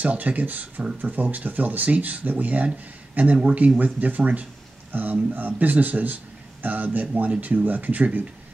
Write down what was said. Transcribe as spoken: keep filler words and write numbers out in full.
Sell tickets for, for folks to fill the seats that we had, and then working with different um, uh, businesses uh, that wanted to uh, contribute.